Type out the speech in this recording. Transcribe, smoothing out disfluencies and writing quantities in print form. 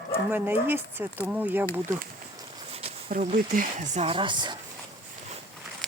У мене є це, тому я буду робити зараз.